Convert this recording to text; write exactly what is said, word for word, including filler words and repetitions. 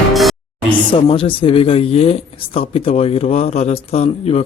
ಸಮಾಜ ಸೇವೆಗಾಗಿಯೇ ಸ್ಥಾಪಿತವಾಗಿರುವ ರಾಜಸ್ಥಾನ್ ಯುವ.